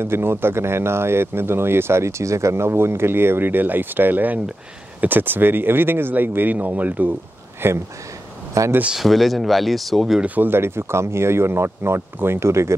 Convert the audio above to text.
दिनों तक रहना या इतने दिनों ये सारी चीज़ें करना, वो उनके लिए everyday lifestyle है। And it's very, everything is like very normal to him. And this village and valley is so beautiful that if you come here, you are not going to regret.